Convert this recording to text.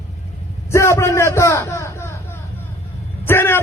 જે આપણા નેતા જેને.